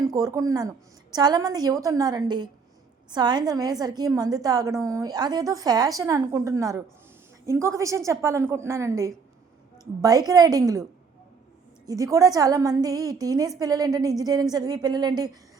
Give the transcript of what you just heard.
కోరుకుంటున్నాను. చాలామంది యువత ఉన్నారండి, సాయంత్రం అయ్యేసరికి మందు తాగడం అదేదో ఫ్యాషన్ అనుకుంటున్నారు. ఇంకొక విషయం చెప్పాలనుకుంటున్నానండి, బైక్ రైడింగ్లు ఇది కూడా చాలామంది టీనేజ్ పిల్లలు ఏంటంటే, ఇంజనీరింగ్ చదివి పిల్లలు ఏంటి.